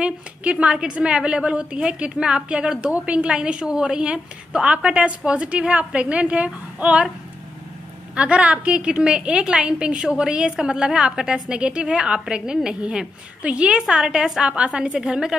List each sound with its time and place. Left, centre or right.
0.0 s a woman's voice: right
2.9 s a woman's voice: right
3.3 s a woman's voice: right
8.2 s a woman's voice: right
14.4 s a woman's voice: right
15.0 s a woman's voice: centre